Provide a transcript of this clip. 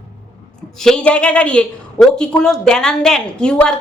সেই জায়গায় দাঁড়িয়ে ও কী করলো, দেনান দেন QR।